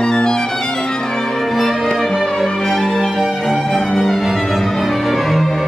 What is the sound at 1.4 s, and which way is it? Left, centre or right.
Music, centre.